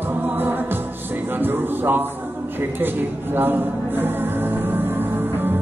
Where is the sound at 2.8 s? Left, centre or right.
Right.